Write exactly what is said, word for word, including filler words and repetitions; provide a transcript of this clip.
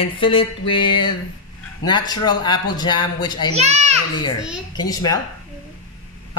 And fill it with natural apple jam, which I made Yes! earlier. See? Can you smell?